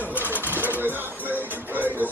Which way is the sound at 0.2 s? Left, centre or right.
Right.